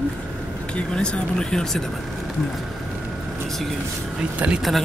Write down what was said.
Que con esa por lo general se tapan. Así que ahí está lista la.